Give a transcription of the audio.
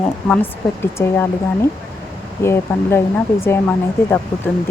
మనసు పెట్టి చేయాలి కానీ ఏ పనిలో అయినా విజయం అనేది దక్కుతుంది.